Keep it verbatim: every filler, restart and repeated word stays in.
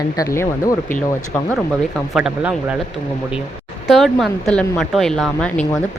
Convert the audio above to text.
சென்டர்லேயே வந்து ஒரு பில்லோ வச்சுக்கோங்க. ரொம்பவே கம்ஃபர்டபுளாக உங்களால் தூங்க முடியும். தேர்ட் மந்த்தில் மட்டும் இல்லாமல் நீங்கள் வந்து.